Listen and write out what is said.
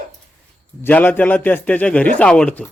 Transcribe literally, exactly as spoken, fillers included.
ज्याला त्याला त्याच त्याच्या घरीच आवडतं.